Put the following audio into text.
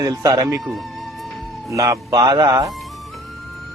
తెలుసారా మీకు నా బాధ?